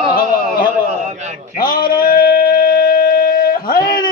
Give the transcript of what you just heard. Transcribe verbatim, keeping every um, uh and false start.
नारे।